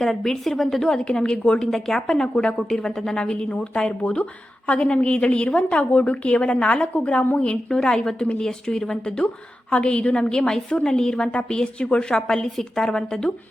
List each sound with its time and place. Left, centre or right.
0.0 s a woman's voice: centre